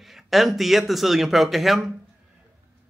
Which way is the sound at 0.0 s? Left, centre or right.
Centre.